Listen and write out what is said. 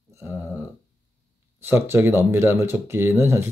수학적인 엄밀함을 쫓기는 현실.